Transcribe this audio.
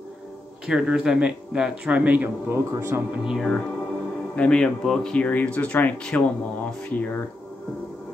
Characters that try to make a book or something here. That made a book here. He was just trying to kill him off here.